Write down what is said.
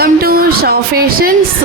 Welcome to Shah Fashions.